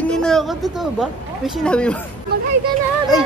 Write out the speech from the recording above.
Hindi na ako, totoo ba? May sinabi ba? Mag-hi ka na! Ay!